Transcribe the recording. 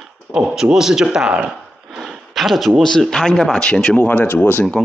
哦，主卧室就大了。他的主卧室，他应该把钱全部花在主卧室。你光。